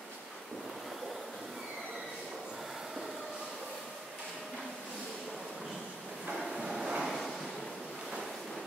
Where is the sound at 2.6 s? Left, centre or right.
Centre.